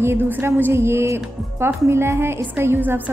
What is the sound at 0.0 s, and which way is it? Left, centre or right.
A woman's voice, right.